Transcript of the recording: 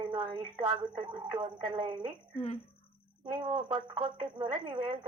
ಇಷ್ಟು ಆಗುತ್ತೆ ದುಡ್ಡು ಅಂತೆಲ್ಲ ಹೇಳಿ. ನೀವು ಮತ್ ಕೊಟ್ಟಿದ್ಮೇಲೆ ನೀವ್ ಹೇಳ್ತಾ.